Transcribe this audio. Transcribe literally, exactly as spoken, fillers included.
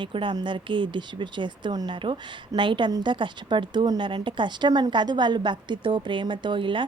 కూడా అందరికీ డిస్ట్రిబ్యూట్ చేస్తూ ఉన్నారు. నైట్ అంతా కష్టపడుతూ ఉన్నారు. అంటే కష్టం అని కాదు, వాళ్ళు భక్తితో ప్రేమతో ఇలా.